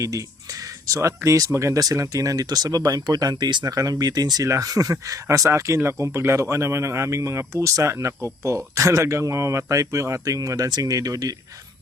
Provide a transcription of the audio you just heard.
So at least maganda silang tingnan dito sa baba. Importante is nakalambitin sila. Ang sa akin lang, kung paglaruan naman ng aming mga pusa, nako po, talagang mamamatay po yung ating mga dancing lady or di,